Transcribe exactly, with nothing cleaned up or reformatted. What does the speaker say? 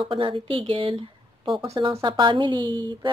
Ako natitigil. Focus na lang sa family.